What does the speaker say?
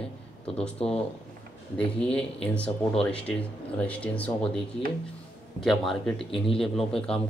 तो दोस्तों देखिए इन सपोर्ट और रेजिस्टेंसों को देखिए, क्या मार्केट इन्हीं लेवलों पे काम।